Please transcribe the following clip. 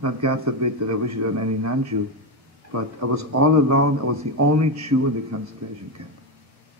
Not God forbid that I wish it on any non-Jew, but I was all alone. I was the only Jew in the concentration camp.